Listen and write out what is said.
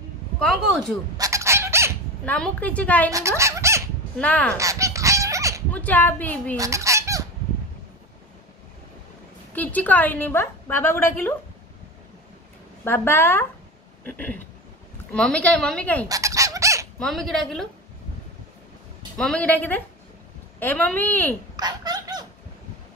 କ'ଣ କହୁଛୁ? ନା, ମୁଁ କିଛି ଖାଇନି ବା। ନା, ମୁଁ ଚା ପିଇବି। କିଛି ଖାଇନି ବା। ବାବାକୁ ଡାକିଲୁ। ବାବା, ମମି କାଇଁ? ମମି କାଇଁ? ମମି କି ଡାକିଲୁ। ମମି କି ଡାକିଦେ। ଏ ମମି।